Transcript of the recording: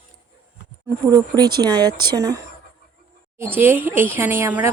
পুরোপুরি চেনা যাচ্ছে না। এই যে এইখানেই আমরা।